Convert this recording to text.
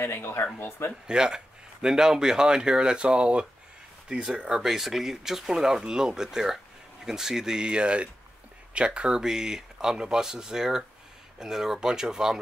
And Englehart and Wolfman. Yeah. Then down behind here, that's all. These are basically, you just pull it out a little bit there. You can see the Jack Kirby omnibuses there. And then there were a bunch of